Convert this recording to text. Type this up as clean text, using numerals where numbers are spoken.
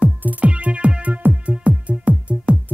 (no speech)